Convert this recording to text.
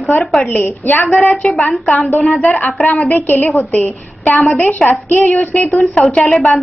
घर पडले. या घराचे बांधकाम 2011 मध्ये केले होते. त्यामध्ये शासकीय योजनेतून शौचालय.